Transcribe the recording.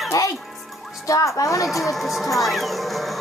Hey, stop. I want to do it this time.